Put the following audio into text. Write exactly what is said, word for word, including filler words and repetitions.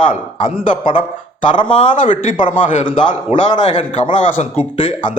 அந்த படம் தரமான வெற்றி படமாக இருந்தால் உலகநாயகன் கமலஹாசன் கூப்பிட்டு அந்த